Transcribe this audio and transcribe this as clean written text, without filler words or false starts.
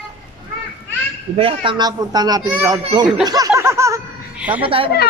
Iba yata ang napunta natin ground floor. Sama tayo.